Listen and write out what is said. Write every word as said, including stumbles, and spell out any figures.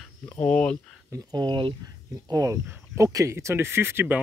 And all and all and all. Okay, it's on the fifty by.